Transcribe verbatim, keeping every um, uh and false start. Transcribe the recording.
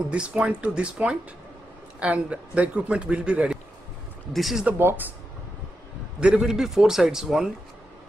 This point to this point, and the equipment will be ready. This is the box. There will be four sides, one,